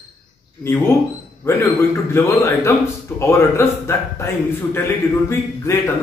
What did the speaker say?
ನೀವು when you are going to deliver items to our address, that time if you tell it, it will be great.